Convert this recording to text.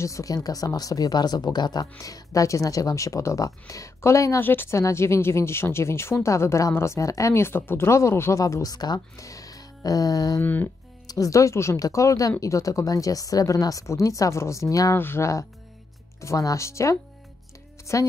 Sukienka sama w sobie bardzo bogata. Dajcie znać, jak Wam się podoba. Kolejna rzecz, cena 9,99 funta. Wybrałam rozmiar M. Jest to pudrowo-różowa bluzka z dość dużym dekoltem i do tego będzie srebrna spódnica w rozmiarze 12 w cenie